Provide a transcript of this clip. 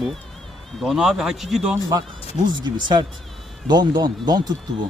Don abi, hakiki don. Bak buz gibi sert. Don don. Don tuttu bu.